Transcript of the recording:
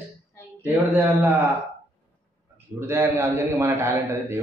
దేవుడి దయ వల్ల, దేవుడి దయ అని కాదు కానీ మన టాలెంట్ అది.